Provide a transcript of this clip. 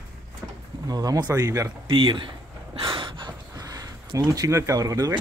Nos vamos a divertir. Somos un chingo de cabrones, güey.